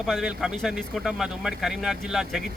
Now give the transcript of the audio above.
10,000 commission తీసుకుంటాం. మాది ఉమ్మడి కరీంనగర్ జిల్లా జగిత్యాల.